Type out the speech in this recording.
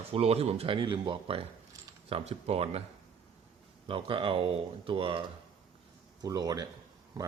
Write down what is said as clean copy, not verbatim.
Fluoro ที่ผมใช้นี่ลืมบอกไป 30 ปอนด์นะ เราก็เอาตัว fluoro เนี่ย